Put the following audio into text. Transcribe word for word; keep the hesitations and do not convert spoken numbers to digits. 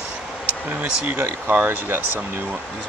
But anyway, so you got your cars, you got some new ones. These